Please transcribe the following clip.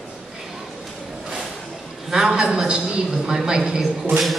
And I don't have much lead with my mic cable cord.